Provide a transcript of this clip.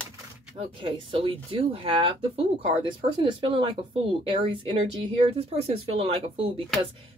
Okay, so we do have the Fool card. This person is feeling like a fool. Aries energy here. This person is feeling like a fool because